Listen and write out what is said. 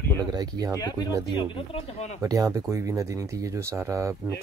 आपको लग रहा है कि यहाँ पे कोई नदी होगी, बट यहाँ पे कोई भी नदी नहीं थी। ये जो सारा।